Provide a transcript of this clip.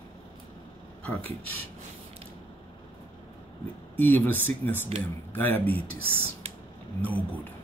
Package. The evil sickness them, diabetes, no good.